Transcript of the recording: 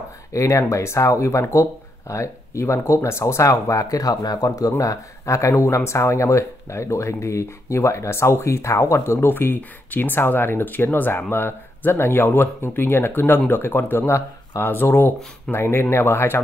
Enen 7 sao, Ivankov. Đấy, Ivankov là 6 sao và kết hợp là con tướng là Akainu 5 sao anh em ơi. Đấy, đội hình thì như vậy là sau khi tháo con tướng Doffy 9 sao ra thì lực chiến nó giảm rất là nhiều luôn. Nhưng tuy nhiên là cứ nâng được cái con tướng Zoro này lên level 200.